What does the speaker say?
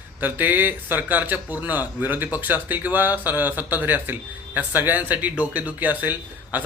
तर ते सरकारच्या पूर्ण विरोधी पक्ष असतील किंवा सत्ताधारी असतील, ह्या सगळ्यांसाठी डोकेदुखी असेल असं.